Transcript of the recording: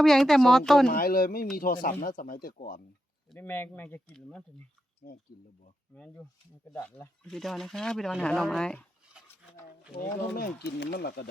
เพียงแต่มอต้น ส่งจดหมายเลยไม่มีโทรศัพท์นะสมัยแต่ก่อน ตัวนี้แมงจะกินหรือมั้งตัวนี้ แม่กินแล้วบ่ แมงอยู่มันกระดาษละ พี่ดอนนะคะพี่ดอนหาหน่อไม้ โอ้ถ้าแม่งกินมันละกระ